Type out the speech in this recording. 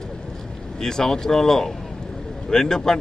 ఈ సంవత్సరంలో రెండు పంటలు.